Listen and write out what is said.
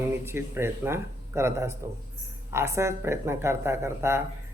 निश्चित प्रयत्न करत असतो. असंच प्रयत्न करता करता.